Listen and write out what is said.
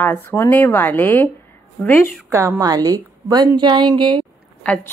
पास होने वाले विश्व का मालिक बन जाएंगे। अच्छा।